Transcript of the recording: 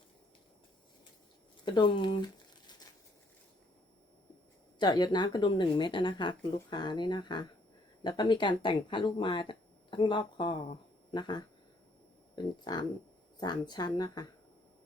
กระดุม เจาะหยดน้ำกระดุม1 เม็ดนะคะคุณลูกค้านี่นะคะ แล้วก็มีการแต่งผ้าลูกไม้ทั้งรอบคอนะคะ เป็นสามชั้นนะคะ